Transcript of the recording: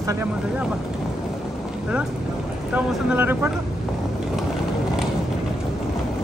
Salíamos de allá, ¿verdad? Estábamos en el aeropuerto.